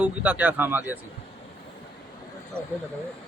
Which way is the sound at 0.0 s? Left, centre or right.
Centre.